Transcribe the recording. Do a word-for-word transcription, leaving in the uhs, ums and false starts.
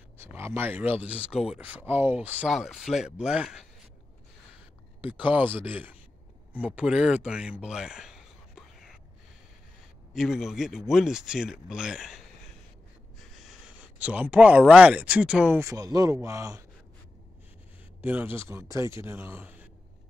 So I might rather just go with the all solid flat black because of that. I'm gonna put everything black. Even gonna get the windows tinted black. So I'm probably ride it two-tone for a little while. Then I'm just gonna take it and uh,